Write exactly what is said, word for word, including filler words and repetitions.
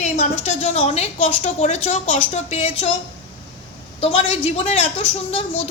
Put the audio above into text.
এই মানুষটার জন্য অনেক কষ্ট করেছো, কষ্ট পেয়েছো। তোমার ওই জীবনের এত সুন্দর মধু।